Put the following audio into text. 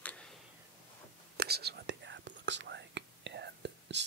This is what the app looks like, and